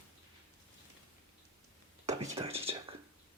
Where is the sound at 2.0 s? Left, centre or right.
Centre.